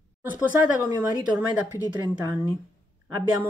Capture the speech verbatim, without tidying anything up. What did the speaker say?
Sono sposata con mio marito ormai da più di trenta anni. Abbiamo